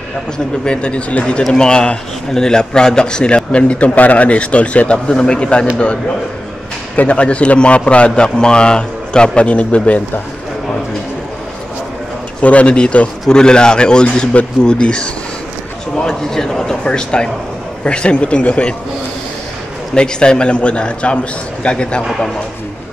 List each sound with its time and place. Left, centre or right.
0.7 s a man's voice: left
7.0 s a man's voice: left
12.4 s a man's voice: left
19.9 s a man's voice: centre